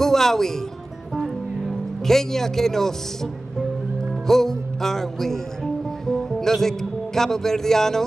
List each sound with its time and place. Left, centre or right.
0.0 s speech: centre
1.2 s music: centre
4.3 s speech: centre